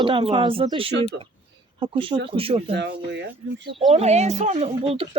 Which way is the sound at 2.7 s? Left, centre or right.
Right.